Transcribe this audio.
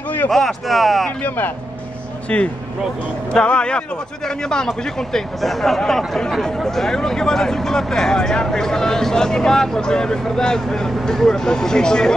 Io basta! Filmi a me. Sì. Dai, vai, lo faccio vedere a mia mamma, così è contenta. Dai, uno che vada giù con la testa. Sì.